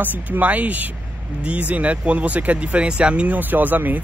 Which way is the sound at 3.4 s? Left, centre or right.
Right.